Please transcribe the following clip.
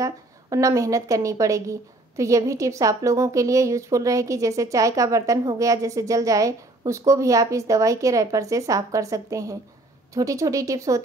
और ना मेहनत करनी पड़ेगी। तो ये भी टिप्स आप लोगों के लिए यूजफुल रहेगी। जैसे चाय का बर्तन हो गया, जैसे जल जाए, उसको भी आप इस दवाई के रैपर से साफ़ कर सकते हैं। छोटी छोटी टिप्स होती।